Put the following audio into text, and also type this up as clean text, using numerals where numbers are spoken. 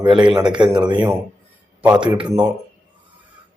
வேலைகள் நடக்குங்கிறதையும் பார்த்துக்கிட்டு இருந்தோம்.